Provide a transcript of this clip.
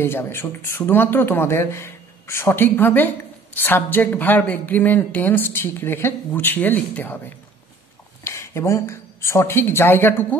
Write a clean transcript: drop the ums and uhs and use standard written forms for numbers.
যাবে। শুধুমাত্র তোমাদের সঠিকভাবে subject, verb, agreement, tense ঠিক রেখে গুছিয়ে লিখতে হবে এবং সঠিক জায়গাটুকু।